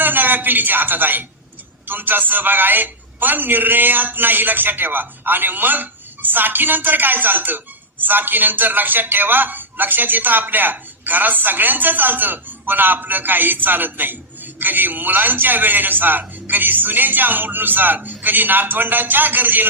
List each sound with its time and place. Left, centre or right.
0.0 s a man's voice: right